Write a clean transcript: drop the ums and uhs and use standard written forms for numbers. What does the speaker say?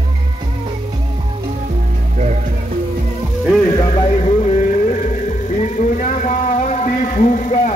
Bapak Ibu, pintunya mohon dibuka.